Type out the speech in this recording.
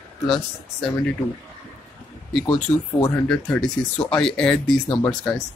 plus 72 equals to 436. So I add these numbers, guys.